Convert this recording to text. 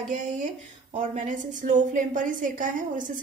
गया है ये, और मैंने इसे स्लो फ्लेम पर ही सेका है और इसे।